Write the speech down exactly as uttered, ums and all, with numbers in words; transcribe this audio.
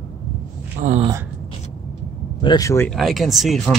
Uh, but actually I can see it from